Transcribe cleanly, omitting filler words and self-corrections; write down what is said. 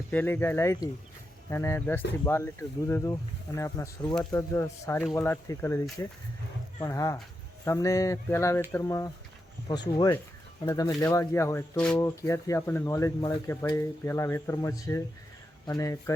પહેલી ગાય લાવી હતી અને 10થી 12 લીટર દૂધ હતું અને આપણે શરૂઆત જ સારી ઓલાદથી કરેલી છે. પણ હા, તમને પહેલાં વેતરમાં પશુ હોય અને તમે લેવા ગયા હોય તો ક્યાંથી આપણને નોલેજ મળે કે ભાઈ પહેલાં વેતરમાં છે અને કઈ?